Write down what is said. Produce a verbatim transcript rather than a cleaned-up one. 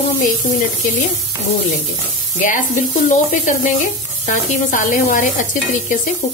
हम एक मिनट के लिए भून लेंगे। गैस बिल्कुल लो पे कर देंगे ताकि मसाले हमारे अच्छे तरीके से कुक।